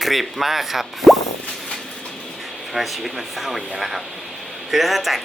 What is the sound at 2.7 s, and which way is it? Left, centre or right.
Speech, centre.